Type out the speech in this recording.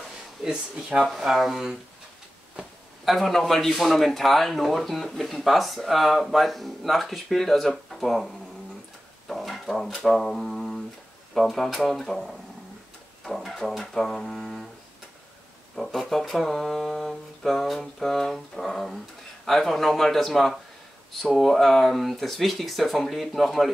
Ist, ich habe einfach nochmal die fundamentalen Noten mit dem Bass weit nachgespielt, also bam, bam, bam, bam, bam, bam, bam, bam, bam, bam, bam, bam, bam, bam, bam, bam, bam. Einfach nochmal, dass man so das Wichtigste vom Lied nochmal.